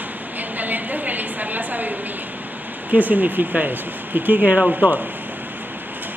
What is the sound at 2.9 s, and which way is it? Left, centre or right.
Speech, right.